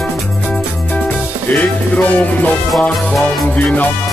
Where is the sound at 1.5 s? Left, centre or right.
Left.